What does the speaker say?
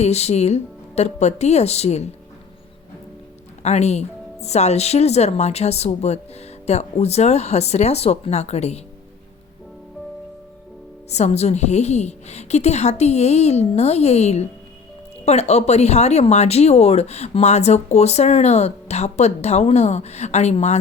देशील तर पती असशील आणि चालशील जर माझ्यासोबत त्या उजळ हसऱ्या स्वप्नाकडे. समजून हेही की ते हाती येईल न येईल, पण अपरिहार्य माझी ओढ, माझं कोसळणं, धापत धावणं आणि.